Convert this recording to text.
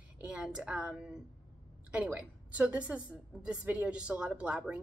And anyway, so this is this video, just a lot of blabbering.